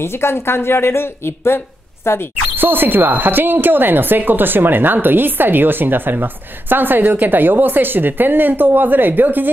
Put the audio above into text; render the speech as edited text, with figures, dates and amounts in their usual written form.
身近に感じられる1分スタディ。漱石は8人兄弟の末っ子として生まれ、なんと1歳で養子に出されます。3歳で受けた予防接種で天然痘を患い病気。